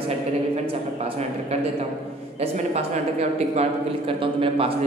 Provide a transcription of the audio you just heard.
Set करने के लिए फ्रेंड्स यहाँ पर पासवर्ड एंटर कर देता हूँ। जैसे मैंने पासवर्ड एंटर किया और टिक मार्क पर क्लिक करता हूँ तो मेरा पासवर्ड।